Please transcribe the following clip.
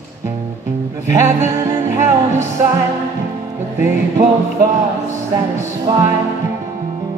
If heaven and hell decide that they both are satisfied.